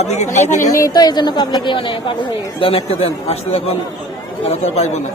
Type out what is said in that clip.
মানে এখানে নেই তো, এই জন্য পাবলিকে মানে পাগল হয়ে গেছে। দেন একটা দেন, আসতে এখন আর তো পাইবো না।